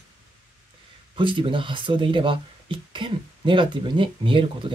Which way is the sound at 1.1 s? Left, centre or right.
Centre.